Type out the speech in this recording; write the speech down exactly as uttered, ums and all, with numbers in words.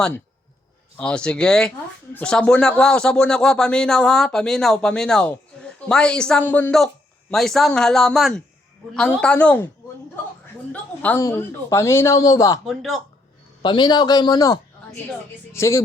O sige. Usabon na ko ha, usabon na ko ha, paminaw ha, paminaw, paminaw. May isang bundok, may isang halaman. Ang tanong, Bundok. Bundok o ang paminaw mo ba? Bundok. Paminaw kay mo no? Sige, sige, sige. Sige.